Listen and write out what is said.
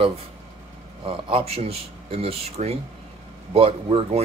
Of options in this screen, but we're going